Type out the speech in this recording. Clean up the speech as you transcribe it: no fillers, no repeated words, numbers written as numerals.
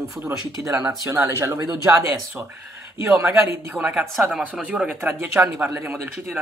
Un futuro CT della nazionale, cioè lo vedo già adesso. Io magari dico una cazzata, ma sono sicuro che tra 10 anni parleremo del CT della